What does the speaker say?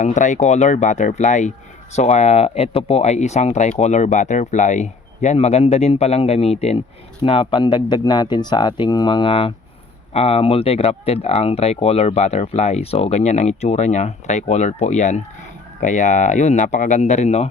Ang tricolor butterfly. So ito po ay isang tricolor butterfly. Yan, maganda din palang gamitin na pandagdag natin sa ating mga multigrafted ang tricolor butterfly. So ganyan ang itsura niya, tricolor po yan. Kaya yun, napakaganda rin, no.